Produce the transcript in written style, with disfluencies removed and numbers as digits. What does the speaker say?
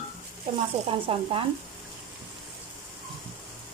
Kita masukkan santan.